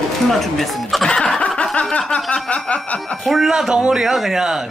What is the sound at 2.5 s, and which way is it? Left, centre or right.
Snicker, left.